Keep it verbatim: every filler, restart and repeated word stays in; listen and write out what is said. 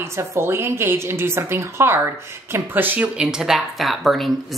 To fully engage and do something hard can push you into that fat burning